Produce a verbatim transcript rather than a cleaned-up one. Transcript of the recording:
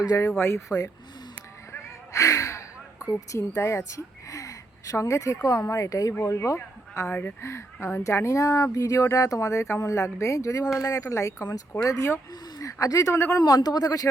সোলজারের wife হয়ে খুব চিন্তায় আছি। সঙ্গে থেকো আমার, এটাই বলবো। আর জানি না ভিডিওটা তোমাদের কেমন লাগবে, যদি ভালো লাগে একটা লাইক কমেন্টস করে দিও। আর যদি তোমাদের কোনো মন্তব্য থাকে সেটা।